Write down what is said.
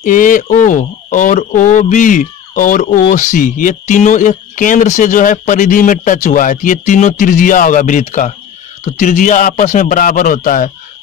AO और OB और OC ये तीनों एक केंद्र से जो है परिधि में टच हुआ है, तो ये तीनों त्रिज्या होगा वृत्त का। तो त्रिज्या आपस में बराबर होता है।